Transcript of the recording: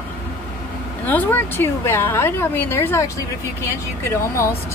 And those weren't too bad. I mean, there's actually a few cans you could almost